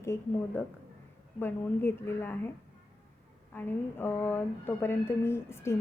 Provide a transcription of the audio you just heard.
एक मोदक बनवून घेतलेला आहे आणि तोपर्यंत मी स्टीम.